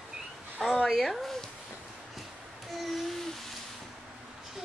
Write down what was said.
Oh, yeah?